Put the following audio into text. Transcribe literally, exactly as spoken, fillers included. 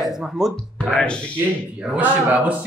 محمود. فيك انت، أنا وشي بقى بصي.